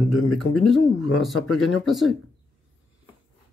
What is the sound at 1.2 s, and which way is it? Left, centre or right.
Speech, centre.